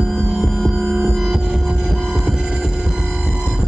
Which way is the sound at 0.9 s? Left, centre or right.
Centre.